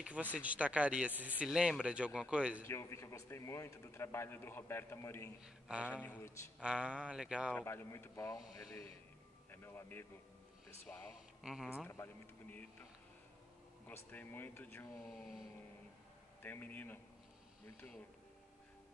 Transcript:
Que você destacaria? Você se lembra de alguma coisa? Que eu vi que eu gostei muito do trabalho do Roberto Amorim, da Jane Ruth. Ah, legal. Trabalho muito bom, ele é meu amigo pessoal, fez um trabalho muito bonito. Gostei muito de um... Tem um menino muito...